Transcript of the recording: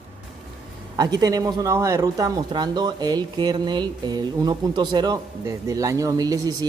Aquí tenemos una hoja de ruta mostrando el kernel, el 1.0 desde el año 2017.